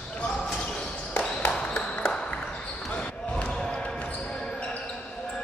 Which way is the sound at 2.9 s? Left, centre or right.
Left.